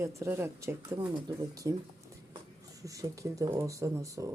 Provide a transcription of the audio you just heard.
Yatırarak çektim ama dur bakayım. Şu şekilde olsa nasıl olur?